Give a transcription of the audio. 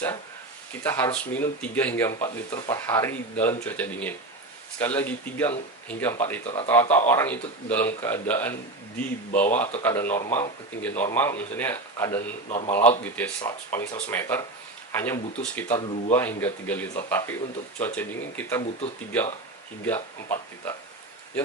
Kita harus minum 3 hingga 4 liter per hari dalam cuaca dingin. Sekali lagi 3 hingga 4 liter. Rata-rata orang itu dalam keadaan di bawah atau keadaan normal, ketinggian normal, misalnya keadaan normal laut gitu ya, 100, paling 100 meter, hanya butuh sekitar 2 hingga 3 liter. Tapi untuk cuaca dingin kita butuh 3 hingga 4 liter. Yang